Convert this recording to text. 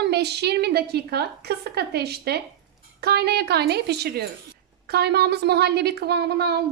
15-20 dakika kısık ateşte kaynaya kaynaya pişiriyoruz. Kaymağımız muhallebi kıvamını aldı.